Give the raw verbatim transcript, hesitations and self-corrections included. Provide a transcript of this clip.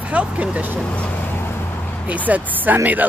Health conditions. He said, send me the